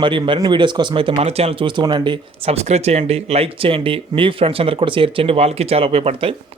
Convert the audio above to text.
మరియు మరిన్ని వీడియోస్ కోసం అయితే మన ఛానల్ చూస్తూ ఉండండి. సబ్స్క్రైబ్ చేయండి, లైక్ చేయండి, మీ ఫ్రెండ్స్ అందరు కూడా షేర్ చేయండి, వాళ్ళకి చాలా ఉపయోగపడతాయి.